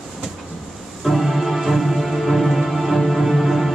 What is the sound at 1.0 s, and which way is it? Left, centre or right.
Music, centre.